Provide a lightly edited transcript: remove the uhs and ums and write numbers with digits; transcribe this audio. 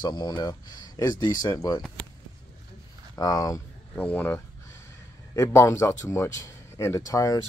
Something on there. It's decent, but don't want to, it bottoms out too much. And the tires.